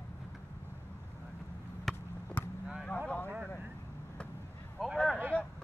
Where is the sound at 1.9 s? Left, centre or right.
Centre.